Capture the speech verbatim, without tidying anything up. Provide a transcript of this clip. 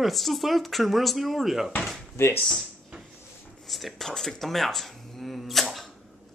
It's just ice cream, where's the Oreo? This. It's the perfect amount. Mwah.